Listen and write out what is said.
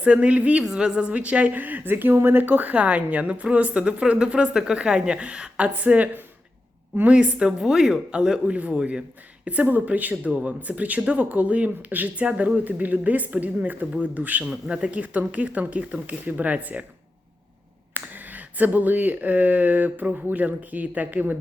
Це не Львів, зазвичай, з яким у мене кохання, ну просто кохання. А це ми з тобою, але у Львові. І це було причудово. Це причудово, коли життя дарує тобі людей, споріднених тобою душами, на таких тонких, тонких, тонких вібраціях. Це були прогулянки такими.